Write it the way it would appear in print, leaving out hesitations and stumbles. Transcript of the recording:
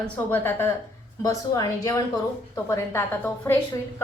सोबत आता बसू आणि जेवण करू. तोपर्यंत आता तो फ्रेश होईल.